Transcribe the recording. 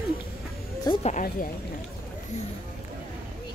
Ça, c'est pas Ariel.